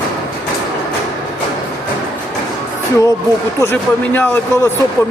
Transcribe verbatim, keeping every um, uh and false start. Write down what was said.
З цього боку теж поміняли колесо.